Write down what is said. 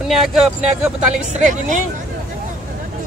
Peniaga-peniaga Petaling Street ini.